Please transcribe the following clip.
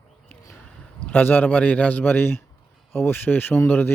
রাজার বাড়ি রাজবাড়ি অবশ্যই সুন্দর।